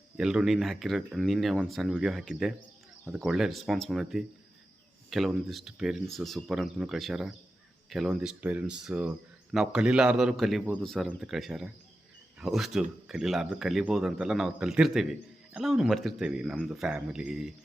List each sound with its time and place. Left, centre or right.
0.2 s speech: centre
6.1 s speech: centre
6.5 s speech: centre
8.4 s speech: right
8.6 s speech: centre
10.3 s speech: centre
16.2 s speech: centre